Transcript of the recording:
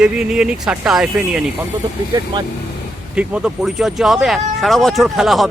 নিয়ে নিক, 7টা আইএফএ নিয়ে নিক, অন্তত ক্রিকেট মাঠ ঠিকমতো পরিচর্যা হবে, সারা বছর খেলা হবে।